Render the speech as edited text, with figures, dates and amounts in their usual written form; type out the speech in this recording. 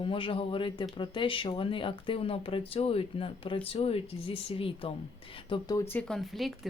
Може говорити про те, що вони активно працюють зі світом. Тобто ці конфлікти.